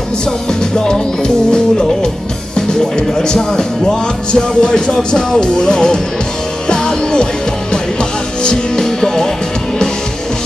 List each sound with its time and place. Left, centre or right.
0.5 s music: centre